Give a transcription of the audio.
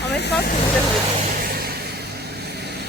আমি সব তুলতে হয়েছে।